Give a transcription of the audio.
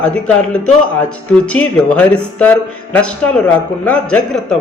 అధికారులతో ఆచితూచి వ్యవహరిస్తారు. నష్టాలు రాకుండా జాగ్రత్త.